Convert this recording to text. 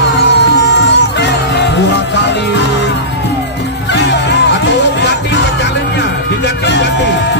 Dua kali. Atau ganti penjalinnya, diganti-ganti.